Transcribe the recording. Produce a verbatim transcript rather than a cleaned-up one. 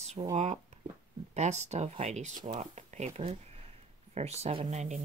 Swapp, Best of Heidi Swapp paper for seven ninety-nine.